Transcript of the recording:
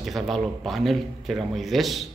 Και θα βάλω πάνελ κεραμοειδές.